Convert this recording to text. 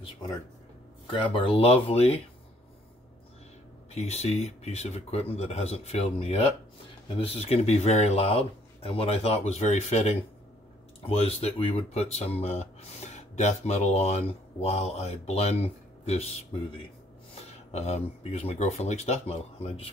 Just want to grab our lovely PC piece of equipment that hasn't failed me yet. And this is going to be very loud. And what I thought was very fitting was that we would put some death metal on while I blend this smoothie. Because my girlfriend likes death metal, and I just